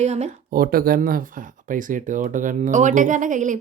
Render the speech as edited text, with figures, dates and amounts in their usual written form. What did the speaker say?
അമൽ? ഓട്ടോക്കാരന് പൈസ കിട്ടും. ഓട്ടോക്കാരന്. ഓട്ടോക്കാരുടെ കയ്യിൽ.